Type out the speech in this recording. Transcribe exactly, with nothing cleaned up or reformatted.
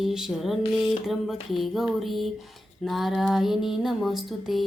शरण्ये त्र्यंबके गौरी नारायणी नमस्तुते.